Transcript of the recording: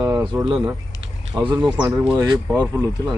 सोडलं ना, अजून मग पांढरी मुळं हे पॉवरफुल होतील.